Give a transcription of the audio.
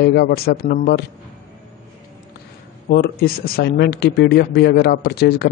WhatsApp number. और इस assignment की PDF भी अगर आप परचेज करना।